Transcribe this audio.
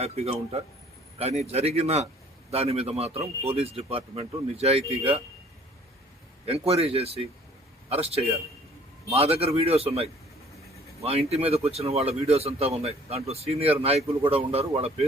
హ్యాపీగా ఉంటా. కానీ జరిగిన దాని మీద మాత్రం పోలీస్ డిపార్ట్మెంటు నిజాయితీగా ఎంక్వైరీ చేసి అరెస్ట్ చేయాలి. మా దగ్గర వీడియోస్ ఉన్నాయి, మా ఇంటి మీదకి వచ్చిన వాళ్ళ వీడియోస్ అంతా ఉన్నాయి. దాంట్లో సీనియర్ నాయకులు కూడా ఉన్నారు, వాళ్ళ పేరు.